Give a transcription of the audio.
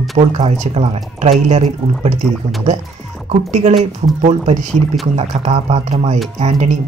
Football കാഴ്ചകളാണ് ട്രെയിലറിൽ ഉൾപ്പെടുത്തിയിരിക്കുന്നത്. കുട്ടികളെ ഫുട്ബോൾ പരിശീലിപ്പിക്കുന്ന കഥാപാത്രമായി ആന്റണി.